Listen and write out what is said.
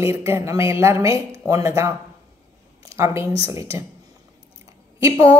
இருக்கு, நம்ம எல்லாருமே ஒன்று தான் அப்படின்னு சொல்லிட்டு. இப்போ.